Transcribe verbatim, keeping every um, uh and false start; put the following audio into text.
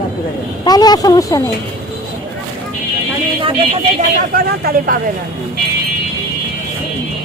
তাহলে আর সমস্যা নেই। তাহলে পাবে না।